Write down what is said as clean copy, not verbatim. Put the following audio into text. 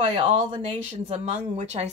All the nations among which I